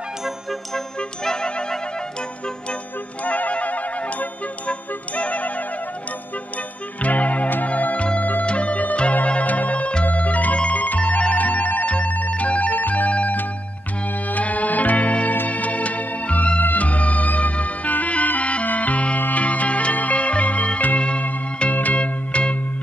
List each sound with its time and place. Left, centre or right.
0.5 s music: centre
3.3 s music: left
7.0 s music: left
12.1 s ringtone: left
14.3 s music: left